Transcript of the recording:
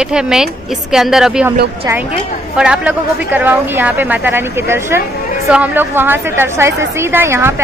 है मेन, इसके अंदर अभी हम लोग जाएंगे और आप लोगों को भी करवाऊंगी यहाँ पे माता रानी के दर्शन। सो हम लोग वहाँ से तरसाई से सीधा यहाँ पे।